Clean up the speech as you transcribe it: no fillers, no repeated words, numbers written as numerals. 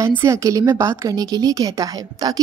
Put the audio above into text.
से अकेले में बात करने के लिए कहता है ताकि।